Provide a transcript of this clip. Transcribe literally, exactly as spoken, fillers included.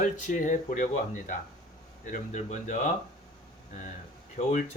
설치해 보려고 합니다. 여러분들 먼저 겨울철.